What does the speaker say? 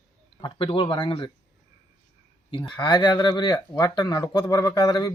ಪಟ್ಪಟ್ಗಳು ಬರಂಗಿಲ್ಲ ರೀ. ಹಿಂಗೆ ಹಾದಿ ಆದ್ರೆ ಬರೀ ಒಟ್ಟು ನಡ್ಕೋತ ಬರ್ಬೇಕಾದ್ರೆ ಭೀ.